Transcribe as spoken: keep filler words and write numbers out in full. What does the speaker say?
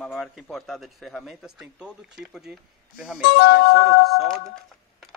Uma marca importada de ferramentas, tem todo tipo de ferramenta, inversoras de solda.